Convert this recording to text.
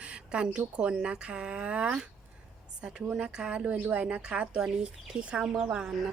กันทุกคนนะคะ สาธุนะคะรวยๆนะคะ ตัวนี้ที่เข้าเมื่อวานนะ